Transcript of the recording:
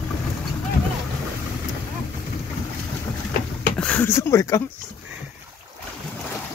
Somebody comes.